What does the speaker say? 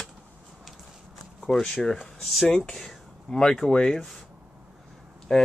Of course, your sink, microwave, and